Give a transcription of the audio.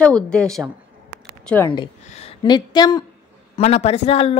ఉద్దేశం చూడండి, నిత్యం మన పరిసరాల్లో.